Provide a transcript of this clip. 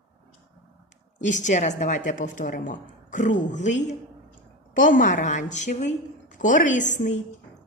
І ще раз давайте повторимо. Круглий, помаранчевий, корисний.